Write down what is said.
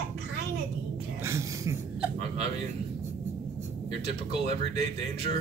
What kind of danger? I mean, your typical everyday danger.